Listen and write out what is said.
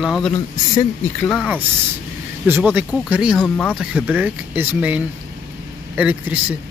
Vlaanderen Sint-Niklaas. Dus wat ik ook regelmatig gebruik is mijn elektrische